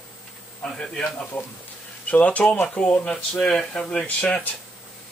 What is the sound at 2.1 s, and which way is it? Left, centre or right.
Speech, left.